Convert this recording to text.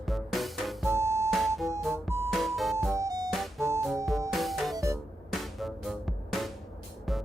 (no speech)